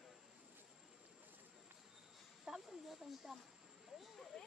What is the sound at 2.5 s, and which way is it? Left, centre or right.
Snake, centre.